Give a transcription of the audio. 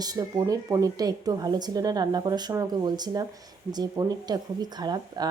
পনিরটা একটু ভালো ছিল না। রান্না করার সময় ওকে বলছিলাম যে পনিরটা খুবই খারাপ।